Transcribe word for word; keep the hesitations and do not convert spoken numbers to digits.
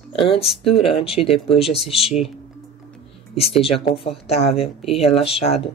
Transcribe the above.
antes, durante e depois de assistir. Esteja confortável e relaxado.